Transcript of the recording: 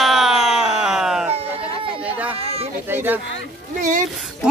Lips.